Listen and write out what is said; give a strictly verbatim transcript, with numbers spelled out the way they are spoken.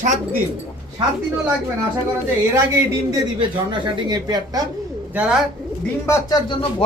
সাত দিন, সাত দিনও লাগবে না, আশা করা যায় এর আগে ডিম দিয়ে দিবে ঝর্ণা শাটিং এই পেয়ারটা। যারা ডিম বাচ্চার জন্য।